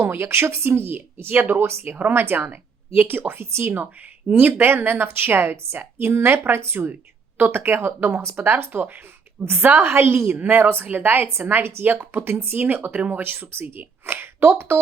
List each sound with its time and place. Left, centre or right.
0.0 s a woman's voice: right
4.3 s a woman's voice: right
8.2 s a woman's voice: right